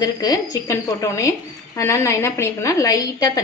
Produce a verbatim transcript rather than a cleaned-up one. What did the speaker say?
இருக்குது சிக்கன் போட்டோன்னே. அதனால் நான் என்ன பண்ணியிருக்கேன்னா லைட்டாக.